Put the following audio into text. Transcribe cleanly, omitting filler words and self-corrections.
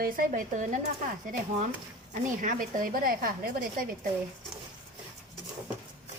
ใส่ใบเตยนั่นนะค่ะ จะได้หอม อันนี้หาใบเตยบ่ได้ค่ะ เลยบ่ได้ใส่ใบเตย